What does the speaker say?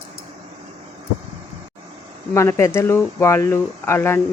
మన పెద్దలు వాళ్ళు అలా.